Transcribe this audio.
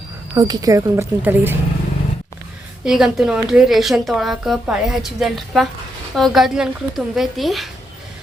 ಹೋಗಿ ಕೇಳ್ಕೊಂಡು ಬರ್ತೀನಿ ತಡೀರಿ. ಈಗಂತೂ ನೋಡ್ರಿ, ರೇಷನ್ ತೊಗೊಳಕ ಪಾಳೆ ಹಚ್ಚಿದಲ್ರಿಪ್ಪ. ಗದ್ಲ ಅನ್ಕ್ರು ತುಂಬೈತಿ.